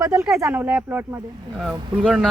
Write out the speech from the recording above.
बदल काय जाणवला या प्लॉटमध्ये? फुलगळ.